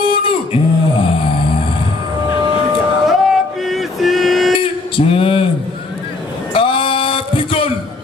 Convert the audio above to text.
Unu. APC. Biko.